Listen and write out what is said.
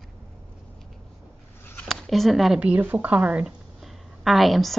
Isn't that a beautiful card? I am so